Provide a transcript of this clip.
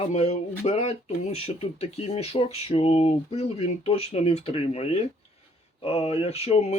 Убирати, тому що тут такий мішок, що пил він точно не втримає. А якщо ми